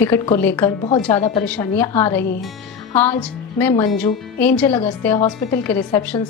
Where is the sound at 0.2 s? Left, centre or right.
Centre.